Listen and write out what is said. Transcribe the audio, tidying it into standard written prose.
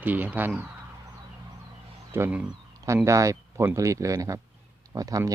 ธีให้ท่าน จนท่านได้ผลผลิตเลยนะครับ ว่าทำ